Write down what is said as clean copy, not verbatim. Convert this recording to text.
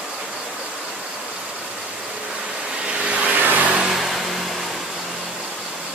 (no speech)